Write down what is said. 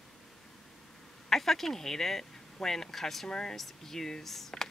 I fucking hate it when customers use